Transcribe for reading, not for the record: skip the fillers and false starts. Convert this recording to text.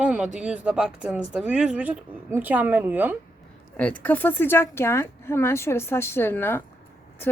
Olmadı yüzde baktığınızda. Yüz vücut mükemmel uyum. Evet, kafa sıcakken hemen şöyle saçlarını.